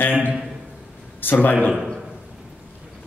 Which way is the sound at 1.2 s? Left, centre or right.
Left.